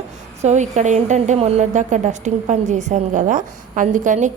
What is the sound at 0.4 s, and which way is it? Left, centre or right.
A woman's voice, right.